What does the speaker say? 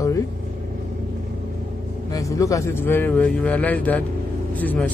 Sorry. Now if you look at it very well, you realize that this is my